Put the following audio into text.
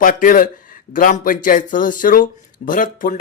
ಪಾಟೀಲ್, ಗ್ರಾಮ ಪಂಚಾಯತ್ ಸದಸ್ಯರು ಭರತ್.